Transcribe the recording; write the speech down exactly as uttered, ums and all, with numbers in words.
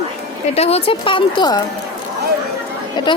এটা হচ্ছে পান্তুয়া, এটা।